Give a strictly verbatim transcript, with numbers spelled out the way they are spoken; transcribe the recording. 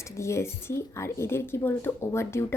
দিয়ে এসেছি। আর এদের কি বলতো, ওভার ডিউটা।